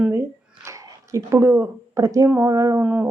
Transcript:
ఇప్పుడు ప్రతి మూలలోనూ.